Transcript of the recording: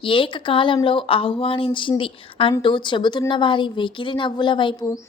ఏకకాలంలో ఆహ్వానించింది అంటూ చెబుతున్న వారి వెకిలి నవ్వుల వైపు.